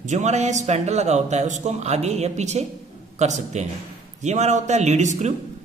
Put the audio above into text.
जो हमारा यहाँ स्पेंडल लगा होता है उसको हम आगे या पीछे कर सकते हैं। ये हमारा होता है लीड स्क्रू।